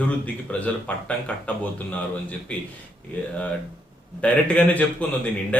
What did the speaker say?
అభివృద్ధికి ప్రజలు పట్టం కట్టబోతున్నారు అని చెప్పి డైరెక్ట్గానే చెప్పుకుందాం. దీన్ని.